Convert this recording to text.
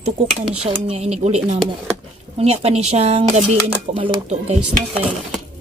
Tukok na ni siya unya inig uli namo. Unya pa ni siyang gabiin ako maluto, guys, no, kay.